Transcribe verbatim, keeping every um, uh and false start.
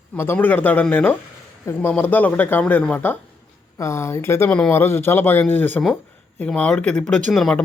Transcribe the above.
మా తమ్ముడు కడతాడని నేను. ఇక మా మర్దాలు ఒకటే కామెడీ అనమాట. ఇట్లయితే మనం ఆ రోజు చాలా బాగా ఎంజాయ్ చేసాము. ఇక మా ఆవిడకి ఇప్పుడు వచ్చిందనమాట.